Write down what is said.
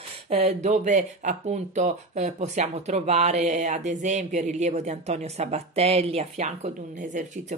Dove appunto possiamo trovare ad esempio il rilievo di Antonio Sabatelli a fianco di un esercizio.